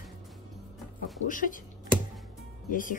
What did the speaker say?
Покушать. Если